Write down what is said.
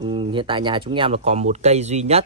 Hiện tại nhà chúng em là còn một cây duy nhất.